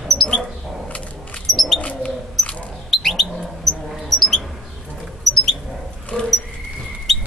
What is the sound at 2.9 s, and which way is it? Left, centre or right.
Bird, centre.